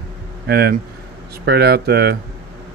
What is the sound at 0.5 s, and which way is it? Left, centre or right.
A man's voice, right.